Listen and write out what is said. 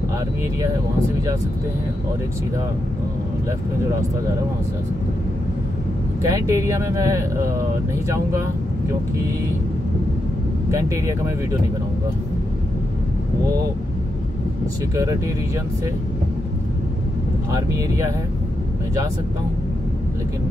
Army area है, वहाँ से भी जा सकते हैं, और एक सीधा लेफ़्ट में जो रास्ता जा रहा है वहाँ से जा सकते हैं। कैंट एरिया में मैं नहीं जाऊँगा क्योंकि कैंट एरिया का मैं वीडियो नहीं बनाऊँगा। वो सिक्योरिटी रीजन से आर्मी एरिया है, मैं जा सकता हूँ लेकिन।